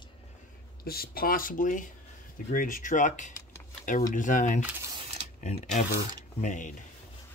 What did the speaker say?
This is possibly the greatest truck ever designed and ever made.